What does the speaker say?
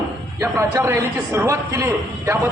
या प्रचार रॅलीची सुरुवात केली त्याबद्दल.